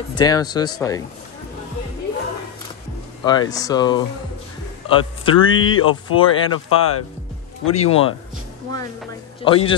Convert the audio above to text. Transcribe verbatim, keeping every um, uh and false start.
Damn, so it's like, all right, so a three, a four, and a five. What do you want? One, like just. Oh, you just.